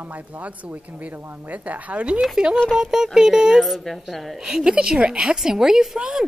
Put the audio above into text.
On my blog so we can read along with it. How do you feel about that, Fides? I don't know about that. Look at your accent. Where are you from?